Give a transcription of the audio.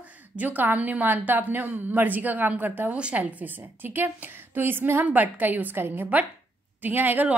जो काम नहीं मानता, अपने मर्जी का काम करता है, वो सेल्फिश है, ठीक है। तो इसमें हम बट का यूज़ करेंगे। बट तो यहाँ आएगा।